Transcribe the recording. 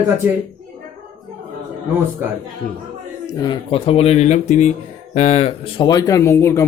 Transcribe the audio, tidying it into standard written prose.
কাছে নমস্কার। কথা বলে নিলাম। তিনি সবাইকার মঙ্গল।